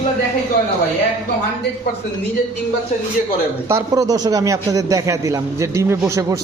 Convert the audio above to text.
দেখাই তো হয় না ভাই, একদম 100% নিজের ডিম বাচ্চা নিজে করে ভাই। তারপরও দর্শক আমি আপনাদের দেখা দিলাম যে ডিমে বসে বসে।